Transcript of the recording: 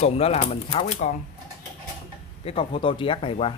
Cùng đó là mình tháo cái con photo triac này qua.